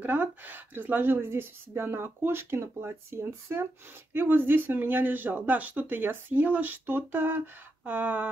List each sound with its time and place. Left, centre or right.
0.0 s speech: right